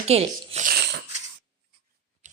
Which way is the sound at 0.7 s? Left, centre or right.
Right.